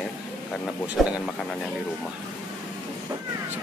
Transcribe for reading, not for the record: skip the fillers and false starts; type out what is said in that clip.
Karena bosan dengan makanan yang di rumah.